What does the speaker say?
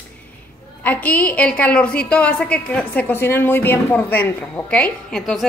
Aquí el calorcito hace que se cocinen muy bien por dentro, ¿ok? Entonces